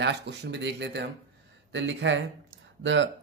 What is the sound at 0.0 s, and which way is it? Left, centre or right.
Speech, right.